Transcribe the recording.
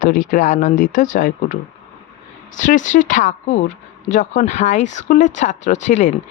তরিকরা আনন্দিত জয়গুরু। শ্রী শ্রী ঠাকুর যখন হাই স্কুলের ছাত্র ছিলেন,